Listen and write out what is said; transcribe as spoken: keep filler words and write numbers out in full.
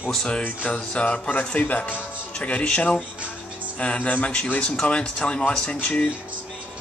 Also does uh, product feedback. Check out his channel and uh, make sure you leave some comments, tell him I sent you.